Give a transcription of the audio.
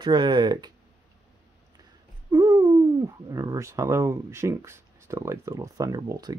Trick. Woo! Reverse Holo Shinx. I still like the little thunderbolts it